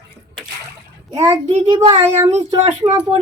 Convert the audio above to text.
এক দিদি ভাই, আমি চশমা পরে।